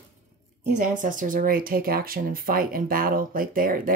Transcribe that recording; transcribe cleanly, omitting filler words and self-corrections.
These ancestors are ready to take action and fight and battle. Like they're